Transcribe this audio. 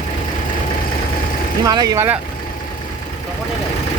นี่มาได้กี่วันแล้ว 2 วันนี้แหละ